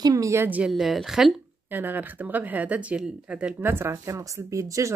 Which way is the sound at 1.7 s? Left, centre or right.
Right.